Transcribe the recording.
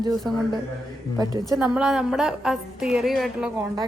ദിവസം കൊണ്ട് പറ്റും. വെച്ചാൽ നമ്മൾ നമ്മുടെ ആ തിയറിയുമായിട്ടുള്ള കോണ്ടാക്ട്.